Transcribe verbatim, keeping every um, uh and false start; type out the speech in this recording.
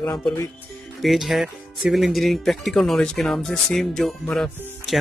पर भी पेज है civil engineering practical knowledge के नाम से, सेम जो हमारा चैनल।